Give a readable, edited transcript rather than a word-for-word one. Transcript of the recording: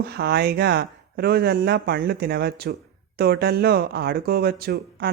హాయిగా రోజల్లా పండ్లు తినవచ్చు, తోటల్లో ఆడుకోవచ్చు.